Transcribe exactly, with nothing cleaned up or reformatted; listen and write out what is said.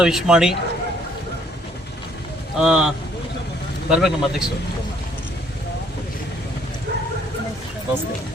Wish ಮಾಡಿ. ಬರ್ಬೇಕು ನಮ್ಮ ಅಧ್ಯಕ್ಷರು. ನಮಸ್ತೆ.